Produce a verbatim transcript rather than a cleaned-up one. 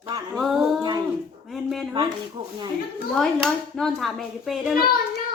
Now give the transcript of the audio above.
บ้านอันนี้โคกใหญ่ แม่นแม่นเฮ้ย บ้านอันนี้โคกใหญ่ ลอยลอยนอนถามแม่อยู่เปเด้อลูก